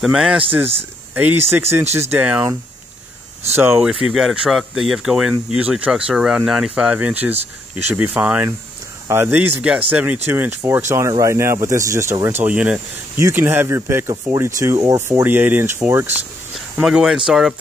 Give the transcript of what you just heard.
The mast is 86 inches down, so if you've got a truck that you have to go in, usually trucks are around 95 inches, you should be fine. These have got 72-inch forks on it right now, but this is just a rental unit. You can have your pick of 42 or 48-inch forks. I'm gonna go ahead and start up.